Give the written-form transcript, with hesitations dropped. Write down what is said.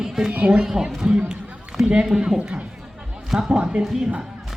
เป็นโค้ชของทีมสีแดงหมู่16ค่ะ support เต็มที่ค่ะ